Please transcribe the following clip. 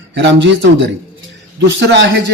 रामजी चौधरी. दुसरं आहे जे.